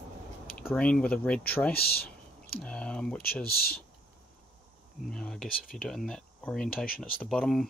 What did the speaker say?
Green with a red trace, which is, I guess if you do it in that orientation, it's the bottom.